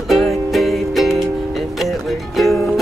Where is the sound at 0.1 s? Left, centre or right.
Centre.